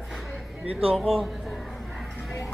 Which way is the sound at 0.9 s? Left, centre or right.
Centre.